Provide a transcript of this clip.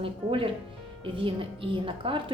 Колір, він і на карту.